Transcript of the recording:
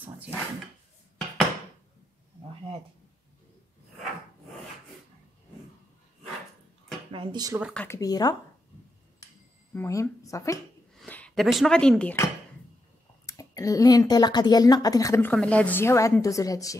سنتيم. هادي ما عنديش الورقة كبيرة، المهم صافي. دابا شنو غادي ندير؟ الانطلاقة ديالنا غادي نخدم لكم على هاد الجهة وعاد ندوزو لهاد الجهة.